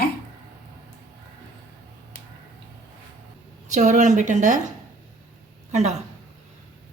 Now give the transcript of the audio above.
ചോറ് വിളമ്പിയിട്ടുണ്ട്, കണ്ടോ?